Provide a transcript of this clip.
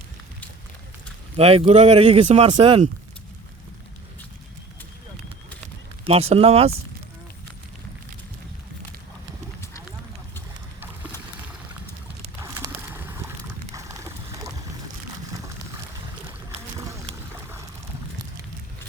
ভাই গুড়াগাড়ি কি কিছু মারছেন? মারছেন না মাছ?